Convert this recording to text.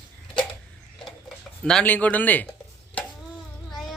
దాంట్లో ఇంకోటి ఉంది.